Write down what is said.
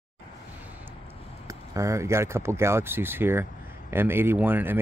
All right, we got a couple galaxies here, M81 and